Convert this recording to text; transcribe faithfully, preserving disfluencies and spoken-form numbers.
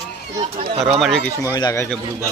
ફરવા માટે કિશુ મમ્મી લાગે છે બ્લુ.